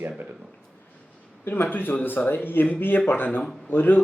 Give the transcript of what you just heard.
ചെയ്യാൻ പറ്റുന്നുണ്ട്. പിന്നെ മറ്റൊരു ചോദ്യം സാറേ, ഈ MBA പഠനം ഒരു